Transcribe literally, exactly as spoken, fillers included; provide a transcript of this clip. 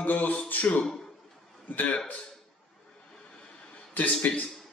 Goes through that this piece.